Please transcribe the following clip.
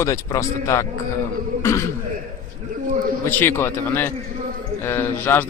Будуть просто так вичікувати. Вони жаждуть.